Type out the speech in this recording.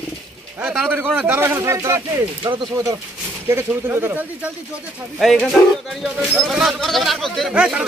হ্যাঁ, তাড়াতাড়ি করো না, দাঁড়াও এখানে সবাই, দাঁড়াও, দাঁড়াও তো সবাই, দাঁড়াও। কে কে ছবি তুলবে, দাঁড়াও। এই, এখানে দাঁড়িয়ে যাও, দাঁড়িয়ে যাও, দাঁড়িয়ে যাও। এই, তাড়াতাড়ি।